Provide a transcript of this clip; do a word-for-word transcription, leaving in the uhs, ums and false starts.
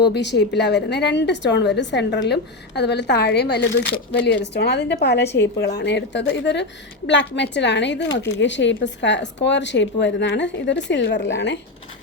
ഗോബി ഷേപ്പിലാണ് വരുന്നത്. രണ്ട് സ്റ്റോൺ വരും സെൻട്രലും അതുപോലെ താഴെയും വലുത് വലിയൊരു സ്റ്റോൺ. അതിന്റെ പല ഷേപ്പുകളാണ് എടുത്തത്. ഇതൊരു ബ്ലാക്ക് മെറ്റലാണ്. ഇത് നോക്കിക്കേ, shape square shape വരുന്നതാണ്. ഇതൊരു സിൽവറിലാണ്.